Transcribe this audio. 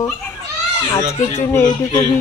আজকের জন্য এইটুকু।